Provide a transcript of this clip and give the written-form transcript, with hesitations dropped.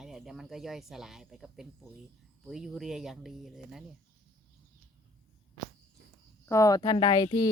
เนี่ยเดี๋ยวมันก็ย่อยสลายไปก็เป็นปุ๋ย ปุ๋ยยูเรียอย่างดีเลยนะเนี่ย ก็ท่านใดที่